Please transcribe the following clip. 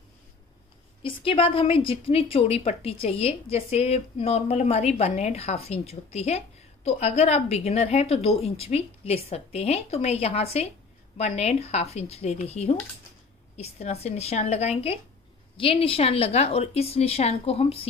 इसके बाद हमें जितनी चौड़ी पट्टी चाहिए, जैसे नॉर्मल हमारी 1.5 इंच होती है, तो अगर आप बिगिनर हैं तो 2 इंच भी ले सकते हैं। तो मैं यहाँ से 1.5 इंच ले रही हूँ। इस तरह से निशान लगाएंगे। ये निशान लगा और इस निशान को हम